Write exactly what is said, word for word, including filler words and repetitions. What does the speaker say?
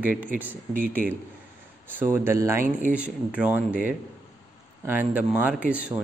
Get its detail. So the line is drawn there and the mark is shown.